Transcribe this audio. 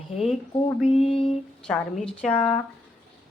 हे कोबी, चार मिरच्या.